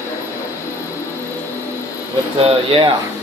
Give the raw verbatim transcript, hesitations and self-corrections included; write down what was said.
But uh, yeah.